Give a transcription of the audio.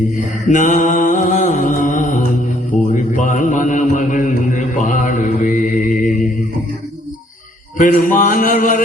நான் பூரிப்பால் மனமகிழ்ந்து பாடுவேன். பெருமானார்.